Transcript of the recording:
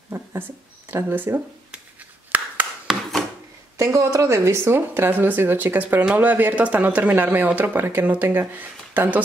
Así, translúcido. Tengo otro de Bissú translúcido, chicas, pero no lo he abierto hasta no terminarme otro para que no tenga tanto.